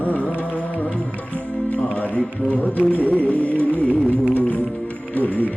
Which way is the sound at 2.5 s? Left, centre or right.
Left.